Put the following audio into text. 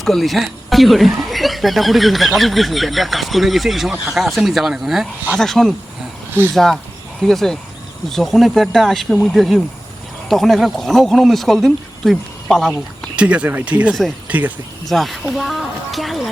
করলিস, হ্যাঁ। পেটটা কুটে গেছে, কাজত গেছে। একটা কাজ করে গেছে, এই সময় ফাঁকা আছে, আমি যাবা না এখন, হ্যাঁ। আচ্ছা শোন, তুই যা, ঠিক আছে? যখনই পেটটা আসবে মুই দেখিম, তখন একটা ঘন ঘন মিস কল দিম, তুই পালাবো। ঠিক আছে ভাই, ঠিক আছে। ঠিক আছে। যা।